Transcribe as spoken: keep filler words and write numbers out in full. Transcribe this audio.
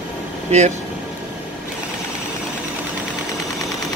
Bir.